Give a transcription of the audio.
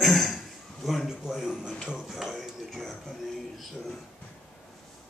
Going to play on the Tokai, the Japanese.